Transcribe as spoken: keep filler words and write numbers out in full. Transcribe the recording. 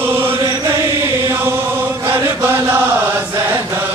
दूर नहीं हो करबला।